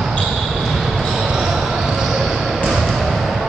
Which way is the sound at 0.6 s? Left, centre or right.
Centre.